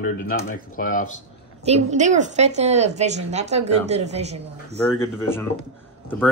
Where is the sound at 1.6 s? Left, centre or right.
Right.